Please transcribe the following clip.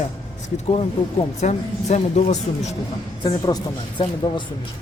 З квітковим пилком. Це медова суміш тут. Це не просто мед, це медова суміш.